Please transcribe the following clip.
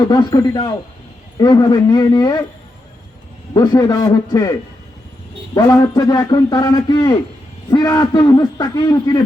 10 কোটি দাও, এইভাবে নিয়ে নিয়ে বসিয়ে দেওয়া হচ্ছে। বলা হচ্ছে যে এখন তারা নাকি সিরাতুল মুস্তাকিম কিনে।